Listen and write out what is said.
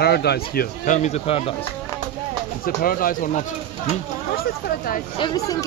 Paradise here. Tell me the paradise. It's a paradise or not? Hmm? Of course it's paradise. Everything.